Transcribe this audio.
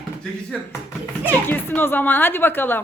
Çekilsin. Çekilsin o zaman. Hadi bakalım.